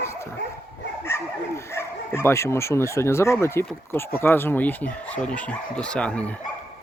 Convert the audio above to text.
Так. Побачимо, що вони сьогодні зароблять, і також покажемо їхні сьогоднішні досягнення.